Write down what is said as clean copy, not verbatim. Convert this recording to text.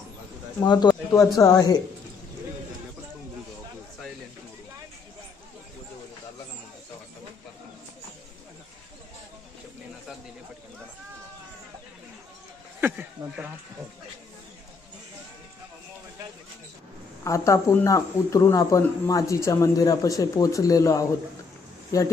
महत्त्वाचं आहे. सायलेंट मोड चालला का मग? चपलीना साथ दिले पटकन चला. आता पुन्हा उतरून आपण माचीच्या मंदिरापाशी पोहोचलेलो आहोत. या.